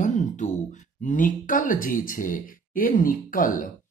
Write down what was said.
પરંતુ નિકલ જે છે એ નિકલ.